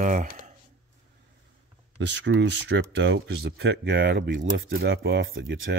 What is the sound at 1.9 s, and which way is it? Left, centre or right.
Speech, right.